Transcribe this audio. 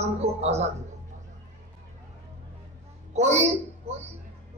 को आजादी। कोई।